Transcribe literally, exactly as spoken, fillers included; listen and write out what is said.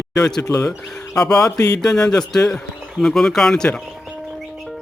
വെച്ചിട്ടുള്ളത്. അപ്പോൾ ആ തീറ്റ ഞാൻ ജസ്റ്റ് നിങ്ങൾക്കൊന്ന് കാണിച്ചു തരാം.